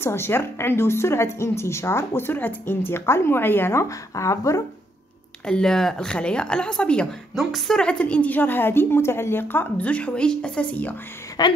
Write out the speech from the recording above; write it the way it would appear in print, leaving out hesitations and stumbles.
ينتشر، عنده سرعة انتشار وسرعة انتقال معينة عبر الخلايا العصبية. Donc سرعة الانتشار هذه متعلقة بزوج حوايج أساسية.